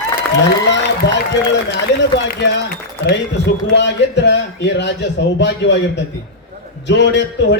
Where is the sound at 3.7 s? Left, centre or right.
Left.